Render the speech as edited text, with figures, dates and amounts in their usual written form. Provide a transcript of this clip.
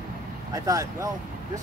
I thought, well, this